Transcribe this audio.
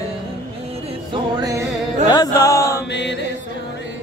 मेरे सोने रज़ा मेरे सोने।